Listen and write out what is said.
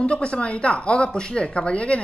Appunto questa modalità. Ora può scegliere il Cavaliere.